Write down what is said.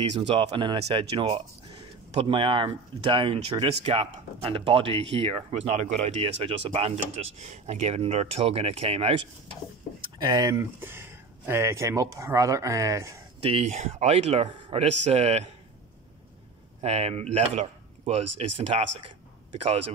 These ones off, and then I said, you know what, putting my arm down through this gap and the body here was not a good idea, so I just abandoned it and gave it another tug and it came out. Came up rather. The idler, or this leveller, is fantastic because it